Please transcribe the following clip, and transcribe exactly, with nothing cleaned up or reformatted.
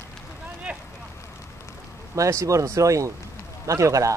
前吉ボールのスローイン、牧野から。